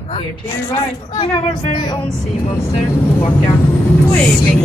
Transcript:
Here to your right, we have our very own sea monster, Orca, waving.